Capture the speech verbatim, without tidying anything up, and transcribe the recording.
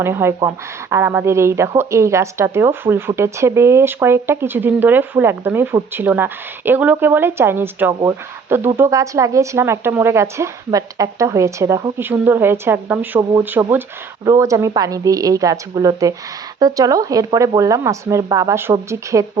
মনে হয় কম। আর আমাদের এই দেখো এই গাছটাতেও ফুল ফুটেছে বেশ কয়েকটা, কিছুদিন ধরে ফুল একদমই ফুটছিল না। এগুলোকে বলে চাইনিজ টগর। তো দুটো গাছ লাগিয়েছিলাম, একটা মরে গেছে, বাট একটা হয়েছে। দেখো কি সুন্দর হয়েছে, একদম সবুজ সবুজ। রোজ আমি পানি দিই এই গাছগুলোতে। তো চলো এরপরে বললাম মাসুমের বাবা সবজি ক্ষেত।